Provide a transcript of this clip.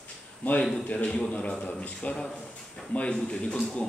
Має бути районна рада, міська рада, має бути виконком.